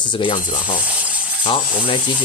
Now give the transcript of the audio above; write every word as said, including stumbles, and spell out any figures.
是这个样子吧？哈，好，我们来解解。